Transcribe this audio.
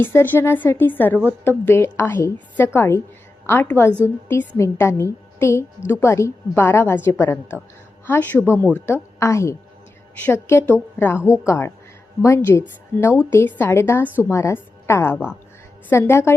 विसर्जनासाठी सर्वोत्तम वेळ आहे सकाळी 8 वाजून 30 मिनिटांनी ते दुपारी 12 वाजेपर्यंत हा शुभमुहूर्त आहे. शक्यतो राहू काळ म्हणजेच 9 ते 10:30 सुमारास टाळावा. संध्याकाळी.